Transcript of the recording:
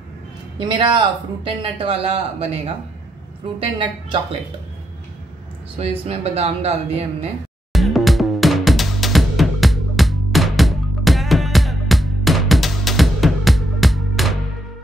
ये मेरा fruit and nut वाला बनेगा, fruit and nut chocolate. So इसमें बादाम डाल दिए हमने।